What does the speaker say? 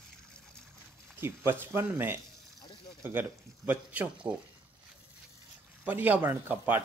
कि बचपन में अगर बच्चों को पर्यावरण का पाठ।